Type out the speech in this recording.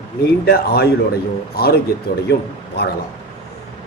நீண்ட ஆயுளோடையும் ஆரோக்கியத்தோடையும் வாழலாம்.